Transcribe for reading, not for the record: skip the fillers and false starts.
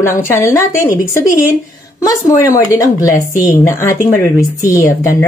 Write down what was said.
Na ang channel natin, ibig sabihin, mas more na more din ang blessing na ating marireceive. Ganun.